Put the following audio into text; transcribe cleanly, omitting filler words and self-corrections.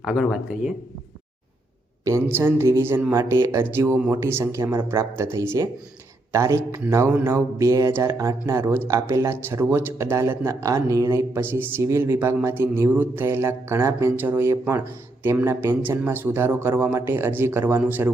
આગળ વાત કરીએ, પેન્શન રિવિઝન માટે અરજીઓ મોટી સંખ્યામાં પ્રાપ્ત થઈ છે. તારીખ 9/9/2008ના રોજ આપેલા સર્વોચ્ચ અદાલતના આ નિર્ણય પછી સિવિલ વિભાગમાંથી નિવૃત્ત થયેલા ઘણા પેન્શનરોએ પણ તેમના પેન્શનમાં સુધારો કરવા માટે અરજી કરવાનું શરૂ.